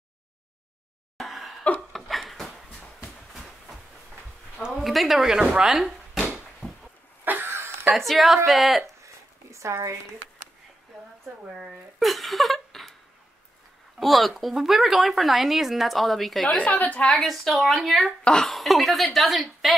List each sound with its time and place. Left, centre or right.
1.1 s a sound: centre
5.6 s speech: centre
7.2 s a sound: right
7.9 s speech: centre
8.8 s a sound: right
11.5 s speech: centre
13.9 s speech: centre
16.5 s a woman's voice: left
17.0 s speech: centre
18.2 s a woman's voice: centre
18.5 s speech: centre